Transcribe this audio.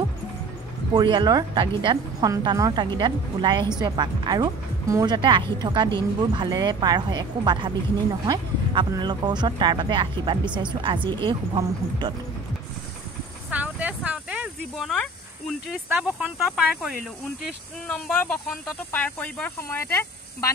পৰিয়ালৰ তাগিদাত, সন্তানৰ তাগিদাত ওলাই আহিছোঁ এপাক। আৰু মোৰ যাতে আহি থকা দিনবোৰ ভালেৰে পাৰ হয়, একো বাধা বিঘিনি নহয়, আপোনালোকৰ ওচৰত তাৰ বাবে আশীৰ্বাদ বিচাৰিছোঁ আজিৰ এই শুভ মুহূৰ্তত। চাওঁতে চাওঁতে জীৱনৰ 29টা বসন্ত পাৰ কৰিলোঁ। 29 নম্বৰ বসন্তটো পাৰ কৰিবৰ সময়তে।